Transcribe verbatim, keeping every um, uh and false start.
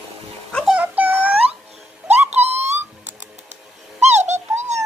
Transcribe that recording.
Ada Abdul. Daki. Baby punya.